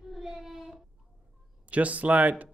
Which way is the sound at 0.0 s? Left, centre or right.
Centre.